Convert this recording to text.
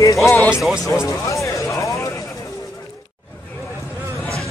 Osta.